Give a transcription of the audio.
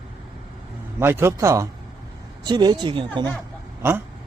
많이 덥다. 집에 있지, 그냥 고마. 어?